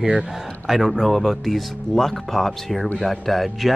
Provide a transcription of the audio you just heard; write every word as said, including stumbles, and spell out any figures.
Here, I don't know about these Luck Pops here. We got uh, Jack.